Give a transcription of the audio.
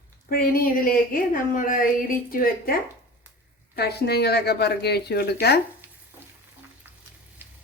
അപ്പോൾ ഇനി ഇതിലേക്ക് നമ്മൾ ഇടിച്ചു വെച്ച കഷ്ണങ്ങളൊക്കെ പറക്കി വെച്ച് കൊടുക്കാം.